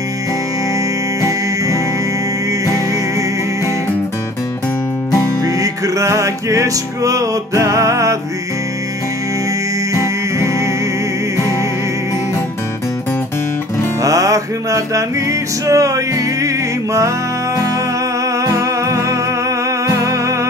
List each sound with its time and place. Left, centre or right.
5.4 s music: right
14.0 s music: right
18.4 s music: right